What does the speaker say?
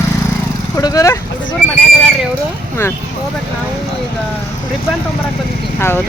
ಹುಡುಗರು? ಹುಡುಗರು ಮನ್ಯಾಗ ಅದಾರ್ರಿ ಅವರು. ಹೋಗ್ಬೇಕು ನಾವು ಈಗ, ರಿಬ್ಬನ್ ತೊಗೊಂಬರಕ್ ಬಂದಿದ್ವಿ. ಹೌದಾ?